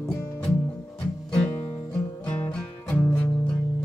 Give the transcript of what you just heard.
(no speech)